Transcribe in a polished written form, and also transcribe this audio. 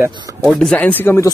और डिजाइन की कमी तो।